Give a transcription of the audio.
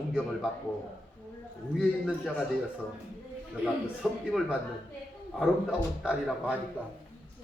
존경을 받고 위에 있는 자가 되어서 너가 그 섬김을 받는 아름다운 딸이라고 하니까.